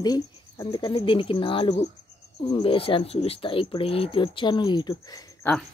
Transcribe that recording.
అందుకని దీనికి 4 వేసాను, చూపిస్తా. ఇప్పుడు ఇటు వచ్చాను, ఇటు.